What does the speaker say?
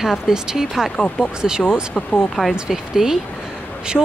Have this 2-pack of boxer shorts for £4.50.